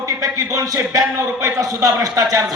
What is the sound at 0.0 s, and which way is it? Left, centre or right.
A man's voice, right.